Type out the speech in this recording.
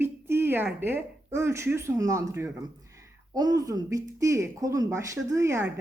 Bittiği yerde ölçüyü sonlandırıyorum. Omuzun bittiği, kolun başladığı yerde.